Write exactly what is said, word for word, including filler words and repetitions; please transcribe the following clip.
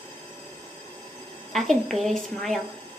I can barely smile.